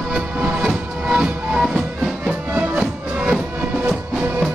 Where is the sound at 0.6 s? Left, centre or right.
Centre.